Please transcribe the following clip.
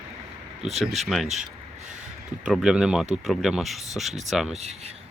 Тут ще більш-менш. Тут проблем нема, тут проблема зі шліцами тільки.